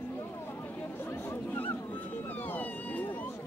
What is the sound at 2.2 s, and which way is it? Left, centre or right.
Police car, left.